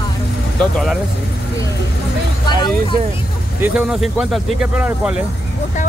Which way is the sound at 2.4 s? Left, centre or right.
Centre.